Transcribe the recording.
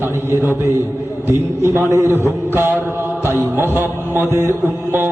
দাঁড়িয়ে রবে দিন ইমানের হুঙ্কার, তাই মোহাম্মদের উম্মত।